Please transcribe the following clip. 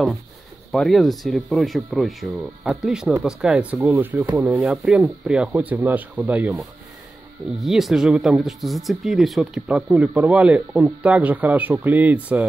Порезать или прочее, прочее. Отлично таскается голый шлифоновый неопрен при охоте в наших водоемах. Если же вы там где-то что-то зацепили, все-таки проткнули, порвали, он также хорошо клеится.